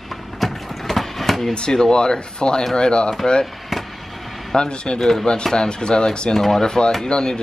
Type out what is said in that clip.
You can see the water flying right off, right? I'm just going to do it a bunch of times because I like seeing the water fly. You don't need to